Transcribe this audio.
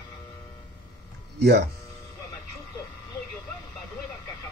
Yeah.